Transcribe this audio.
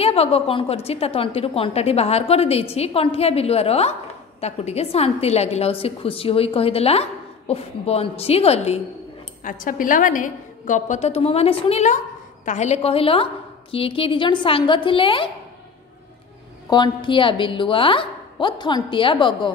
ବଗ କ'ଣ କରିଛି? ତା ତଣ୍ଟିରୁ କଣ୍ଟାଟି ବାହାର କରିଦେଇଛି କଣ୍ଠିଆ ବିଲୁଆର। ତାକୁ ଟିକେ ଶାନ୍ତି ଲାଗିଲା ଆଉ ସେ ଖୁସି ହୋଇ କହିଦେଲା, ଓଃ, ବଞ୍ଚିଗଲି। ଆଚ୍ଛା ପିଲାମାନେ, ଗପ ତ ତୁମମାନେ ଶୁଣିଲ, ତାହେଲେ କହିଲ କିଏ କିଏ ଦୁଇ ଜଣ ସାଙ୍ଗ ଥିଲେ? କଣ୍ଠିଆ ବିଲୁଆ ଓ ଥଣ୍ଟିଆ ବଗ।